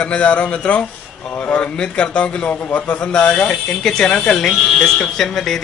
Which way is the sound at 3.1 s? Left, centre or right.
Centre.